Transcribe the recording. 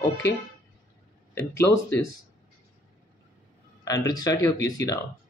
Okay, then close this and restart your PC now.